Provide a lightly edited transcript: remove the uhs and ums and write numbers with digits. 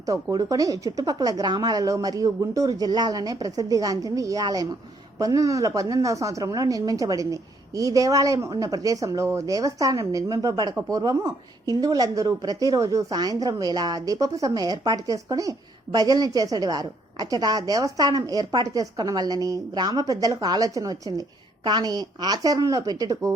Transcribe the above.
తో కూడుకొని చుట్టుపక్కల గ్రామాలలో మరియు గుంటూరు జిల్లాలోనే ప్రసిద్ధిగాంచింది ఈ ఆలయము. 1919వ సంవత్సరంలో నిర్మించబడింది. ఈ దేవాలయం ఉన్న ప్రదేశంలో దేవస్థానం నిర్మింపబడక పూర్వము హిందువులందరూ ప్రతిరోజు సాయంత్రం వేళ దీపపు సమ్మె ఏర్పాటు చేసుకుని భజనలు చేసేవారు. అచ్చట దేవస్థానం ఏర్పాటు చేసుకున్న వల్లని గ్రామ పెద్దలకు ఆలోచన వచ్చింది. కానీ ఆచరణలో పెట్టుటకు.